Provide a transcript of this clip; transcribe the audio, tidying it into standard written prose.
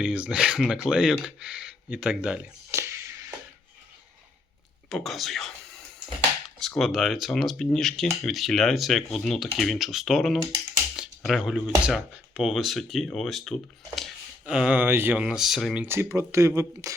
Різних наклейок і так далі. Показую. Складаються у нас підніжки, відхиляються як в одну, так і в іншу сторону. Регулюються по висоті. Ось тут. Є у нас ремінці проти.